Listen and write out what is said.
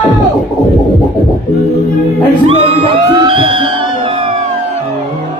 And today we got two special artists.